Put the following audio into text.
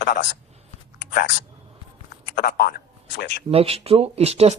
About us. Fax. About on. Switch. Next ಇಷ್ಟೇ.